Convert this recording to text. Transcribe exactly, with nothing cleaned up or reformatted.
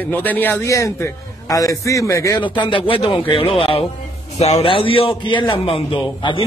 No tenía dientes a decirme que ellos no están de acuerdo con que yo lo hago. Sabrá Dios quién las mandó. Aquí.